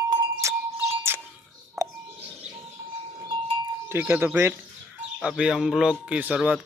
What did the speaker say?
ठीक है, तो फिर अभी हम ब्लॉग की शुरुआत।